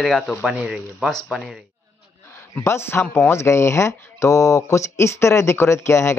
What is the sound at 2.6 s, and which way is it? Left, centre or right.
Speech, left.